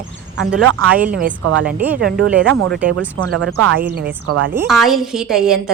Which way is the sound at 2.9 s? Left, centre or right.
Right.